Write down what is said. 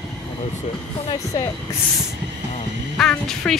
106. 106. And 3.